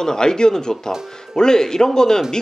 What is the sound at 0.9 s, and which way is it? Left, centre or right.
Speech, centre.